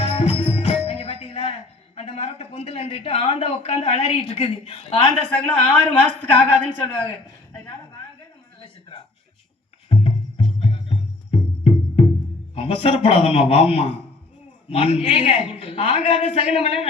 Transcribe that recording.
அங்க பாத்தீங்களா, அந்த மரத்தை பொந்துல நின்றுட்டு ஆந்த உட்காந்து அலறிட்டு இருக்குது. ஆந்த சகுனம் 6 மாசத்துக்கு ஆகாதுன்னு சொல்லுவாங்க. அதனால வாங்க நம்ம. அவசரப்படாதம்மா, வாம்மா. ஏங்க, ஆகாத சகுனம் எல்லாம்.